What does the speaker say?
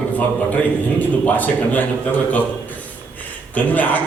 ಭಟ್ರೆ, ಇದು ಹೆಂಗಿದು ಭಾಷೆ ಕನ್ವೆ ಆಗುತ್ತೆ ಅಂದರೆ ಕನ್ವೆ.